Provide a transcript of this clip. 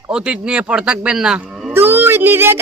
অতীত নিয়ে পড়ে থাকবেন না। দুই, নিজেকে।